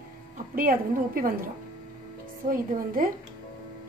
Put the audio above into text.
அப்படியே அது வந்து உப்பி வந்துடும். ஸோ இது வந்து.